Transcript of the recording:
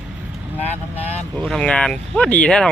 ทำงานทำงาน โอ้ทำงานว่าดีแท้ทำ